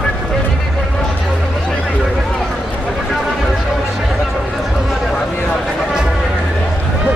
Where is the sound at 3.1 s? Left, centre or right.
Centre.